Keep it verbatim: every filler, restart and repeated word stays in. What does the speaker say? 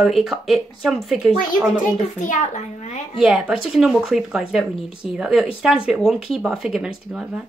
It, it some figures are Wait, you can take off the outline, right? Yeah, but it's just a normal creeper guy. You don't really need to see that. It stands a bit wonky, but I think it meant to be like that.